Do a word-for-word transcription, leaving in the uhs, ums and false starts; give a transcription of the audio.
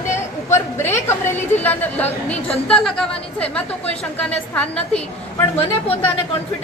ઉપર બ્રેક અમરેલી જિલ્લાની જનતા લગાવવાની છે, એમાં તો કોઈ શંકાને સ્થાન નથી, પણ મને પોતાને કોન્ફિડન્સ.